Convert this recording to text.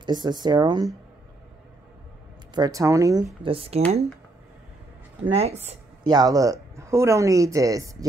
It's a serum for toning the skin. Next, y'all look, who don't need this?